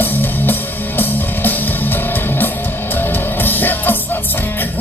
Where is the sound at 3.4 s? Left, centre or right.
Left.